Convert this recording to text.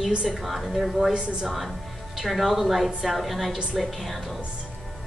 Music on and their voices on, turned all the lights out, and I just lit candles.